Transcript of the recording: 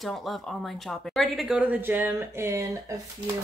Don't love online shopping. Ready to go to the gym in a few.